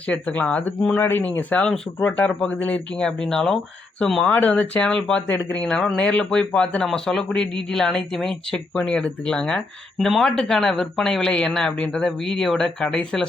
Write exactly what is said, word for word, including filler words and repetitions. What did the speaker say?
எடுத்துக்கலாம். அதுக்கு முன்னாடி நீங்கள் சேலம் சுற்றுவட்டார பகுதியில் இருக்கீங்க அப்படின்னாலும், ஸோ மாடு வந்து சேனல் பார்த்து எடுக்கிறீங்கனாலும் நேரில் போய் பார்த்து நம்ம சொல்லக்கூடிய டீட்டெயில் அனைத்துமே செக் பண்ணி எடுத்துக்கலாங்க. இந்த மாட்டுக்கான விற்பனை விலை என்ன அப்படின்றத வீடியோவோட கடைசியில்.